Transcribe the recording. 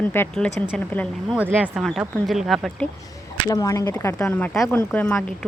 పెట్టలు చిన్న చిన్న పిల్లలనేమో వదిలేస్తామంట, పుంజులు కాబట్టి ఇలా మార్నింగ్ అయితే కడతాం అనమాట. కొన్ని కొన్ని మాకు ఇటు.